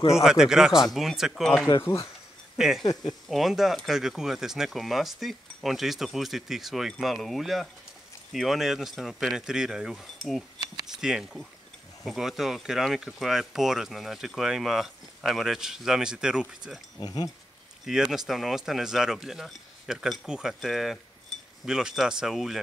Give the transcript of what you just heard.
Kuhate grah s buncekom. Onda kad ga kuhate s nekom masti, on će isto pustiti tih svojih malo ulja i one jednostavno penetriraju u stjenku. Pogotovo keramika koja je porozna, znači koja ima, ajmo reći, zamislite rupice. I jednostavno ostane zarobljena. Jer kad kuhate bilo šta sa uljem,